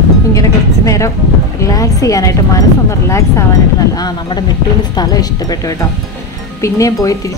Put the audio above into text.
ഇങ്ങനെ കുറച്ച് നേരം റിലാക്സ് ചെയ്യാനായിട്ട്, മനസ്സൊന്ന് റിലാക്സ് ആവാനായിട്ട് നല്ല. നമ്മുടെ മിട്ടുവിന് സ്ഥലം ഇഷ്ടപ്പെട്ടു കേട്ടോ. പിന്നെയും പോയി.